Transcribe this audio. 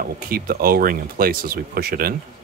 That will keep the O-ring in place as we push it in.